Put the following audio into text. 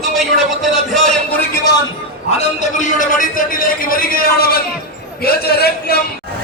പുതുമയുടെ പുത്തൻ അധ്യായം കുറിക്കുവാൻ അനന്തപുരിയുടെ മടിത്തട്ടിലേക്ക് വരികയാണവൻ ഗജരത്നം.